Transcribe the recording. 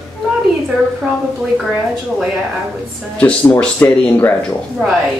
Not either. Probably gradually, I would say. Just more steady and gradual. Right.